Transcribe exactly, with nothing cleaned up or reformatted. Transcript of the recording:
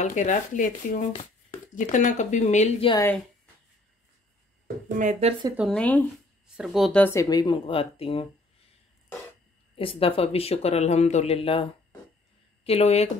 के रख लेती हूँ, जितना कभी मिल जाए। मैं इधर से तो नहीं, सरगोधा से भी मंगवाती हूँ। इस दफ़ा भी शुक्र अल्हम्दुलिल्लाह किलो एक।